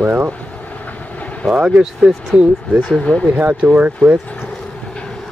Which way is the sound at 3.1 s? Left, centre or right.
Left.